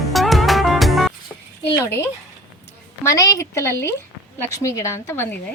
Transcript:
ಇಲ್ಲಿ ನೋಡಿ, ಮನೆ ಹಿತ್ತಲಲ್ಲಿ ಲಕ್ಷ್ಮಿ ಗಿಡ ಅಂತ ಬಂದಿದೆ.